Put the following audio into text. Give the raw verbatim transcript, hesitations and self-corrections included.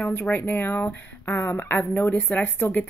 Right now. Um, I've noticed that I still get